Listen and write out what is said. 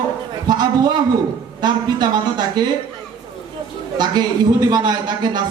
ফাআবওয়াহু, তার পিতা মাতা তাকে ইহুদি বানায়, তাকে।